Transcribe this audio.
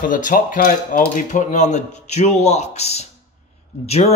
For the top coat, I'll be putting on the Dulux